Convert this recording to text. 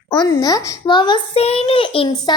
ഒന്ന്, വവസൈനിൽ.